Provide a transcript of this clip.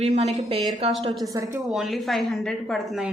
ఇవి మనకి పేర్ కాస్ట్ వచ్చేసరికి ఓన్లీ 500 పడుతున్నాయి.